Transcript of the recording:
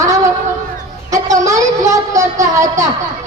આ તમારી જ વાત કરતા હતા.